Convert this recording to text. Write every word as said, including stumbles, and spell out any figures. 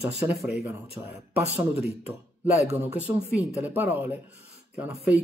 Cioè se ne fregano, cioè passano dritto, leggono che sono finte le parole, che è una fake.